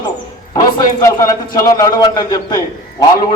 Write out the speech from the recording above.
ప్రోత్సహించాల్సిన చలో నడవండి అని చెప్తే వాళ్ళు.